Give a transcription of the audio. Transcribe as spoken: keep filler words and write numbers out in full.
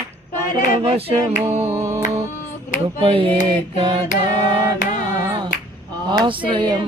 పరవశము, కృపయే కదా నా ఆశ్రయము.